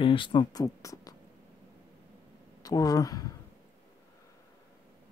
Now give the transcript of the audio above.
Конечно, тут тоже.